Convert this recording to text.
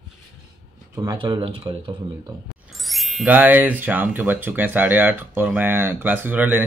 तो मैं चलो लंच कर लेता हूँ, फिर मिलता हूँ। गाइस शाम के बज चुके हैं 8:30 और मैं क्लासेस वगैरह लेने।